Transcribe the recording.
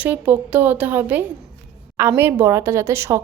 পোক্ত হতে হবে। আমের বড়াটা যাতে শক্ত।